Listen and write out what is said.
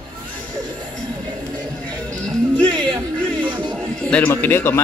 Đây là một cái đĩa của.